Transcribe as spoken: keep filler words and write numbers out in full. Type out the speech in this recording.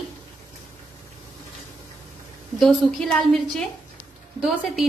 दो सूखी लाल मिर्चें, दो से तीन।